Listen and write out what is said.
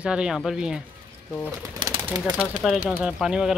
सारे यहाँ पर भी हैं। तो इनका सबसे पहले जो है पानी वगैरह।